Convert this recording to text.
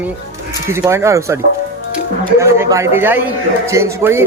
কিছু করেন, সরি, বাড়িতে যাই, চেঞ্জ করি।